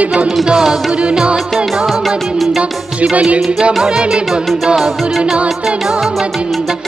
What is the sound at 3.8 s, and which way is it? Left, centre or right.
Music, right.